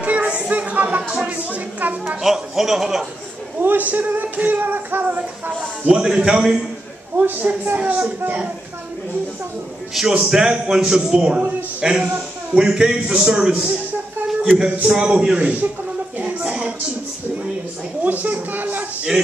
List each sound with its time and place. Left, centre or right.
0.0 s a sound: right
1.2 s speech: right
2.2 s a man's voice: centre
3.5 s speech: right
5.9 s a man's voice: centre
7.2 s speech: right
7.7 s a man's voice: centre
9.9 s a man's voice: centre
10.3 s a man's voice: centre
16.2 s a sound: right
18.0 s speech: right